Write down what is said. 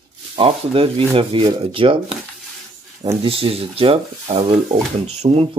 After that we have here a jug, and this is a jug I will open soon for